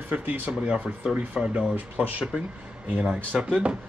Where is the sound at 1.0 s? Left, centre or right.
Right.